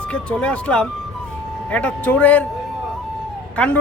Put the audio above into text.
আজকে চলে আসলাম একটা চোরের কাণ্ড।